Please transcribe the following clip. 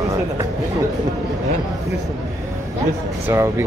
So I'll be